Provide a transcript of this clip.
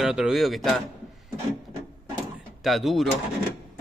En otro video que está duro.